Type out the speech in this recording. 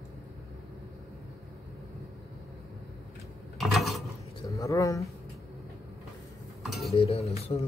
Este es el marrón. Violeta, el azul.